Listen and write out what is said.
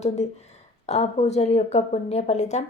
ఆ పూజల యొక్క పుణ్య ఫలితం.